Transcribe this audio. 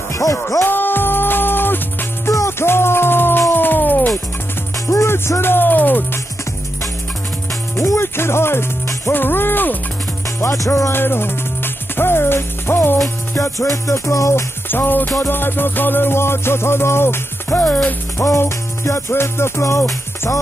Oh God! Broke out! Rinse it out! Wicked hype, for real! Watch your right on. Hey, ho, get with the flow. So tonight, no call it, want you to know. Hey, ho, get with the flow. So.